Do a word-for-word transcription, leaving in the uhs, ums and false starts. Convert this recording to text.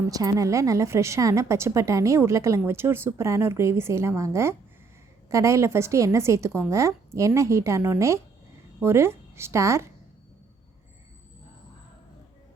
நம்ம சேனலில் நல்லா ஃப்ரெஷ்ஷான பச்சை பட்டாணி உருளைக்கிழங்கு வச்சு ஒரு சூப்பரான ஒரு கிரேவி செய்யலாம் வாங்க. கடாயில் ஃபஸ்ட்டு எண்ணெய் சேர்த்துக்கோங்க. எண்ணெய் ஹீட் ஆனோடனே ஒரு ஸ்டார்.